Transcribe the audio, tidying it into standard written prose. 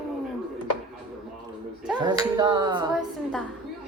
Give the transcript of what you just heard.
짠! 수고하셨습니다. 수고하셨습니다.